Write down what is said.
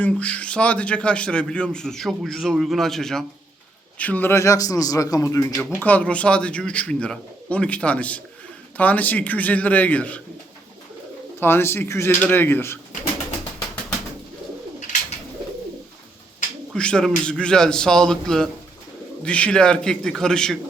Kuş sadece kaç lira biliyor musunuz? Çok ucuza uygun açacağım. Çıldıracaksınız rakamı duyunca. Bu kadro sadece 3000 lira. 12 tanesi. Tanesi 250 liraya gelir. Tanesi 250 liraya gelir. Kuşlarımız güzel, sağlıklı, dişili erkekli karışık.